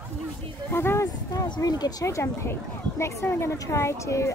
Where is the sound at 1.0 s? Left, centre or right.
Left.